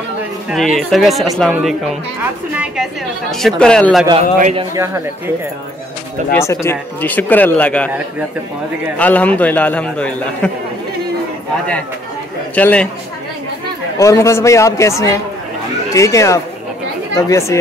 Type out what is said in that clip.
जी तबीयत से अस्सलाम वालेकुम। आप सुनाए कैसे हो? शुक्र है अल्लाह का। भाईजान क्या हाल है? ठीक है, तबीयत से ठीक जी, शुक्र है अल्लाह का। से पहुंच गए अल्हम्दुलिल्लाह अल्हम्दुलिल्लाह। आ जाए चलें। और मुखलिस भाई आप कैसे हैं? ठीक हैं आप? तबीयत से?